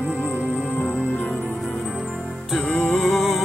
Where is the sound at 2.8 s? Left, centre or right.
Centre.